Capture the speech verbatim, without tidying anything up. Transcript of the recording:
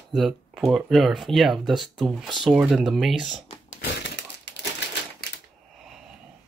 The for yeah, that's the sword and the mace.